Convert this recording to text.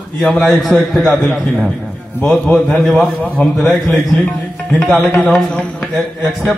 ई हमरा 101 टका देलखिन हेँ, बहुत बहुत धन्यवाद। हम तऽ राखि लै छी हिनका, लेकिन हम एक्सेप्ट।